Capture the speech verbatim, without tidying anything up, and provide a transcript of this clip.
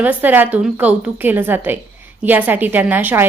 स्तरातून कौतुक केलं जात आहे. यासाठी त्यांना शाळे.